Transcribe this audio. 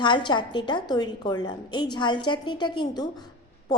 ঝাল চাটনিটা তৈরি করলাম। এই ঝাল চাটনিটা কিন্তু।